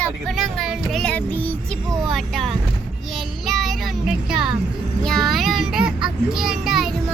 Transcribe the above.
അപ്പൊ ഞങ്ങളുണ്ടല്ലോ ബീച്ചിൽ പോവാട്ടോ. എല്ലാരും ഉണ്ട് കേട്ടോ. ഞാനുണ്ട്, അക്കിയുണ്ട്.